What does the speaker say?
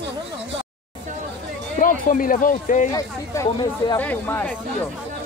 Pronto, família, voltei. Comecei a filmar aqui, ó.